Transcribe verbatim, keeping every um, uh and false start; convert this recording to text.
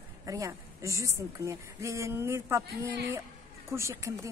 Rien, juste نكوني ni ال papiers ni كلشي قيم.